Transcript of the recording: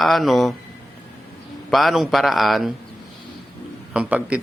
Paanong paraan ang.